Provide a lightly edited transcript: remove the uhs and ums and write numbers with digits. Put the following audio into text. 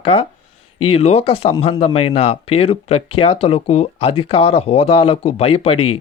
ఈ లోక సంబంధమైన పేరు ప్రఖ్యాతులకు, అధికార హోదాలకు భయపడి.